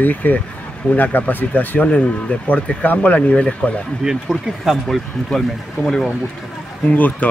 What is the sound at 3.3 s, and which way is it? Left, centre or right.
Speech, left.